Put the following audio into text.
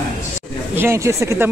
Gente, esse aqui também.